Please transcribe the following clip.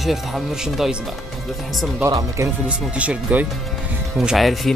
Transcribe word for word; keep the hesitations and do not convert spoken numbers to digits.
تيشيرت حابب merchandise بقى. دلوقتي إحنا لسه بندور على مكان المفروض اسمه T-shirt Guy ومش عارفين.